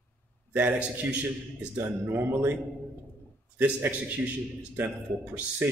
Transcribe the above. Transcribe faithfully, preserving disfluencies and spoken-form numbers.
That execution is done normally. This execution is done for precision.